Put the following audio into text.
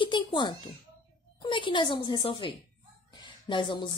Tem quanto? Como é que nós vamos resolver? Nós vamos